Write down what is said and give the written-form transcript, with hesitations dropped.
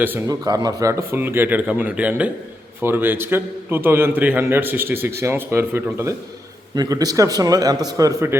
Facing corner flat, full gated community అండి. 4 BHK, 2366 square feet ఉంటుంది. మీకు డిస్క్రిప్షన్లో ఎంత స్క్వేర్ ఫీట్.